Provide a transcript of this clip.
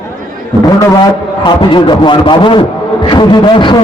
ধন্যবাদ হাফিজুর রহমান বাবুল। শুধু দর্শক।